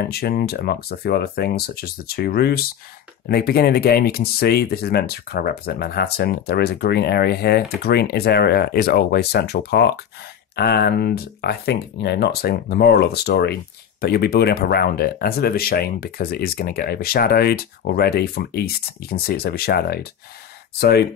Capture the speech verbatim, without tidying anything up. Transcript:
Mentioned, amongst a few other things, such as the two roofs. In the beginning of the game, you can see this is meant to kind of represent Manhattan. There is a green area here. The green is area is always Central Park. And I think, you know, not saying the moral of the story, but you'll be building up around it. And it's a bit of a shame because it is gonna get overshadowed already from east. You can see it's overshadowed. So